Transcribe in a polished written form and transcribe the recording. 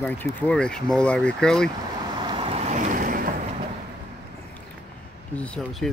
924 Extra Larry Curly. Business hours here.